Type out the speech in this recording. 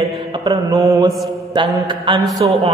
அப்புறம் nose, tongue and so.